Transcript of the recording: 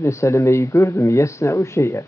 Seleme'yi gördüm. Yesne'u şey'en.